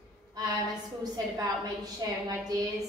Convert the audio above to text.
And school said about maybe sharing ideas.